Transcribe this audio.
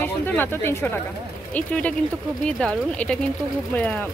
সুন্দর, মাত্র 300 টাকা। এই চুড়িটা কিন্তু খুবই দারুণ, এটা কিন্তু খুব।